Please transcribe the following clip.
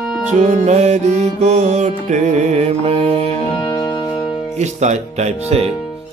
चुनरी गोटे में, इस टाइप से।